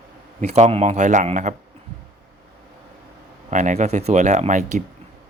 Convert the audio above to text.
มีกล้องมองถอยหลังนะครับ ภายในก็สวยๆแล้วไมค์กิบ